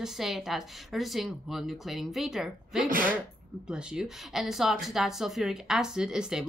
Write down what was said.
Just say it as producing one nucleating vapor, bless you, and it's thought that sulfuric acid is stable.